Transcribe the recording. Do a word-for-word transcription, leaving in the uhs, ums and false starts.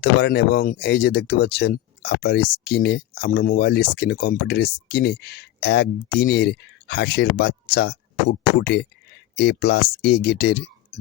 পারেন। এবং এই যে দেখতে পাচ্ছেন আপনার স্ক্রিনে, আপনার মোবাইল স্ক্রিনে, কম্পিউটার স্ক্রিনে একদিনের হাঁসের বাচ্চা ফুটফুটে এ প্লাস এ গেটের।